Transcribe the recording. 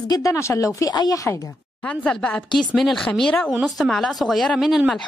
جدا عشان لو في اي حاجة. هنزل بقى بكيس من الخميره ونص معلقه صغيرة من الملح.